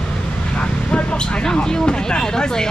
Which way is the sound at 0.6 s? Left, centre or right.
Left.